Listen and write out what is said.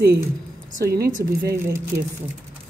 So you need to be very, very careful.